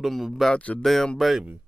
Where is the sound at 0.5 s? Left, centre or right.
Left.